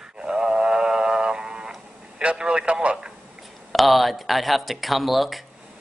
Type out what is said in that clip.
You have to really come look. Oh, I'd have to come look?